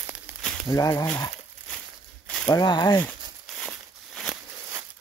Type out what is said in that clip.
일로와, 일로와, 일로와. 빨리 와. 아이.